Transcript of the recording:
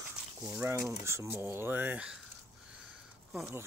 Go around, there's some more there. Oh, it looks